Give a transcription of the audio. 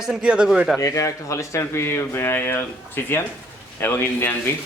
কি জাতের গরু এটা? এটা একটা হলস্টাইন ফ্রিজিয়ান এবং ইন্ডিয়ান বিট।